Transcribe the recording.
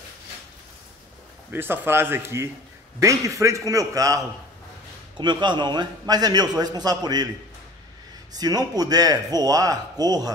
Vê essa frase aqui, bem de frente com o meu carro. Com o meu carro não, né? Mas é meu, sou responsável por ele. Se não puder voar, corra.